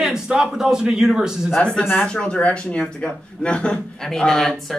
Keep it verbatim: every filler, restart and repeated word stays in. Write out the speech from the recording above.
Stop with alternate universes. It's, That's the it's- natural direction you have to go. No. I mean, Um, at certain.